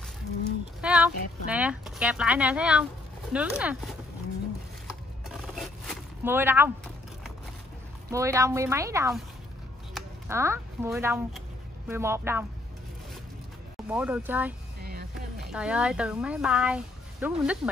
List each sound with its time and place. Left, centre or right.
0.7 s speech: centre
5.3 s a sound: centre
8.1 s speech: centre
13.8 s speech: centre
14.8 s music: right
15.4 s speech: centre